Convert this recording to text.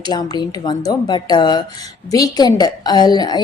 அப்படின்ட்டு வந்தோம். But weekend.